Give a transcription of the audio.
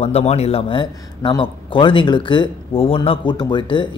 வந்தோமான்னு இல்லாமல் நம்ம குழந்தைங்களுக்கு ஒவ்வொன்றா கூட்டும் போயிட்டு.